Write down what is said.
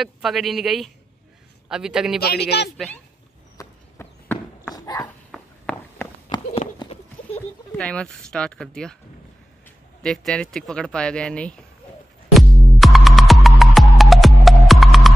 पकड़ी नहीं गई, अभी तक नहीं पकड़ी गई इस पे। टाइमर स्टार्ट कर दिया, देखते हैं ऋतिक पकड़ पाया गया नहीं।